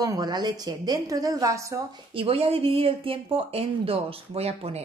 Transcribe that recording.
Pongo la leche dentro del vaso y voy a dividir el tiempo en dos. Voy a poner